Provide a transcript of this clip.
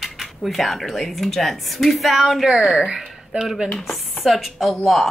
We found her, ladies and gents. We found her. That would have been such a loss.